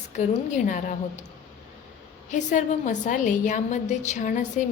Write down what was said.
करून घेणार आहोत. हे सर्व मसाले यामध्ये छान असे.